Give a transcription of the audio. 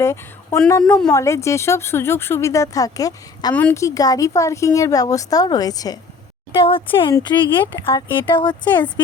অন্যান্য মলে যেসব সুযোগ সুবিধা থাকে, এমনকি গাড়ি পার্কিংয়ের ব্যবস্থাও রয়েছে। এটা হচ্ছে এন্ট্রি গেট আর এটা হচ্ছে এসবি।